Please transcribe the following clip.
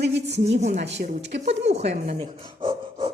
Від снігу наші ручки, подмухаємо на них.